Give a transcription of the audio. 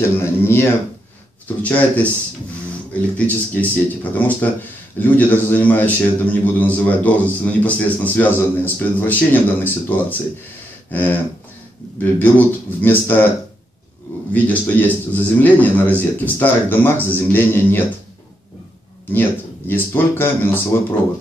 Не втручайтесь в электрические сети, потому что люди, даже занимающие, там не буду называть должности, но непосредственно связанные с предотвращением данных ситуаций, берут вместо, видя, что есть заземление на розетке, в старых домах заземления нет. Нет, есть только минусовой провод.